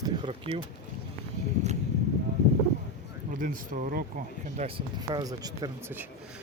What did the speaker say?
Років 11 року Hyundai Santa Fe за 14.